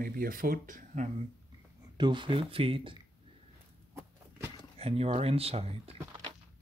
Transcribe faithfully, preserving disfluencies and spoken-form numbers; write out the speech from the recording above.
Maybe a foot and two feet, and you are inside.